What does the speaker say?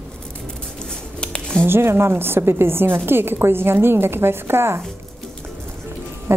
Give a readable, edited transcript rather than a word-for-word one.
Imagina o nome do seu bebezinho aqui, que coisinha linda que vai ficar.